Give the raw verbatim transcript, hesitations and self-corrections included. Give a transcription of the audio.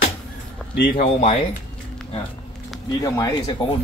Đi theo máy, à, đi theo máy thì sẽ có một.